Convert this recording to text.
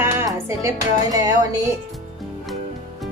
เสร็จเรียบร้อยแล้วอันนี้